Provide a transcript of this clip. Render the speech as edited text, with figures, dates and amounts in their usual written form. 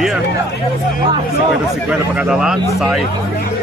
50-50 para cada lado, sai.